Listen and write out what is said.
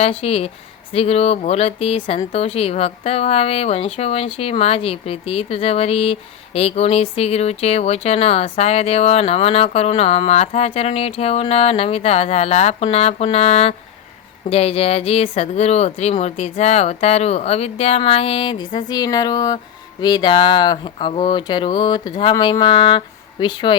श्रीगुरु बोलती संतोषी भक्त व्हावे वंशोवंशी माझी प्रीती तुझवरी. एकोणी श्रीगुरूचे वचन सायदेव नमन करून माथा चरणी ठेवून नमिता झाला पुन्हा पुन्हा. जय जयजी सद्गुरु त्रिमूर्तीचा अवतारू, अविद्या माहे दिससी नरू, वेदा अगोचरू तुझा महिमा विश्व.